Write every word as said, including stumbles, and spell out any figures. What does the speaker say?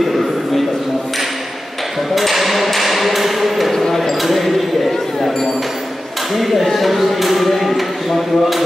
ご説明いたします。車体は可能なを備えたクレーンにて吊り上げます。現在使用しているクレーン、主幕は。